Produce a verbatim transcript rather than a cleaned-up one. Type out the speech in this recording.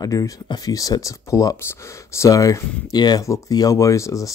I do a few sets of pull-ups. So yeah, look, the elbows, as I